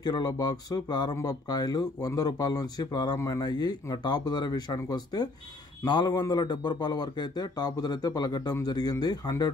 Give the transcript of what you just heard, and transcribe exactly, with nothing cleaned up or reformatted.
కిలోల బాక్సు ప్రారంభ కాయలు వంద రూపాయల నుంచి ప్రారంభమైనాయి. ఇంకా టాప్ ధర విషయానికి వస్తే నాలుగు వందల డెబ్బై రూపాయల వరకు అయితే టాప్ ధర అయితే పలకటం జరిగింది. హండ్రెడ్.